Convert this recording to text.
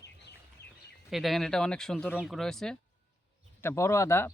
এই দেখেন, এটা অনেক সুন্দর অঙ্কুর হয়েছে। এটা বড় আদা।